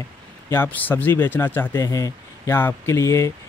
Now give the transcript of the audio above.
या आप सब्ज़ी बेचना चाहते हैं, या आपके लिए।